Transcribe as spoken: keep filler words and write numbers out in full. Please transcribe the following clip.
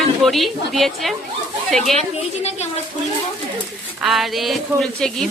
ঘড়ি দিয়েছে সেকেন্ড, আর এ খুলছে গিফট।